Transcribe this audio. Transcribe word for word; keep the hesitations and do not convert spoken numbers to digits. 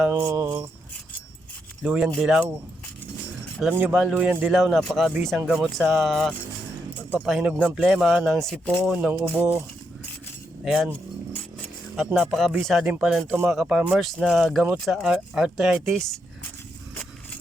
Ng luyang dilaw. Alam nyo ba ang luyang dilaw, napakabisang gamot sa pagpapahinog ng plema, ng sipon, ng ubo. Ayan. At napakabisa din pala nito mga ka-farmers na gamot sa ar- arthritis.